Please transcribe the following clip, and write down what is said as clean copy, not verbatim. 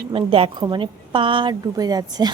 মানে দেখো, মানে পা ডুবে যাচ্ছে।